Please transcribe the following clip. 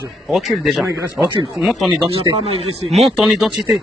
Recule déjà. Recule. Monte ton identité. Monte ton identité.